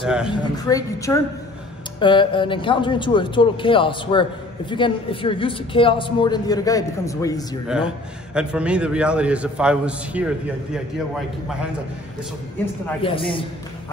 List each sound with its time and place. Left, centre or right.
0.3 s speech: centre
7.6 s a man's voice: centre
13.0 s speech: centre